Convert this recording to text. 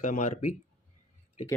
का MRP, लेकिन।